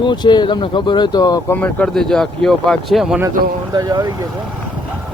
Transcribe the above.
શું છે તમને ખબર હોય તો કમેન્ટ કરી દેજો, આ કયો પાક છે. મને તો અંદાજો આવી ગયો છે.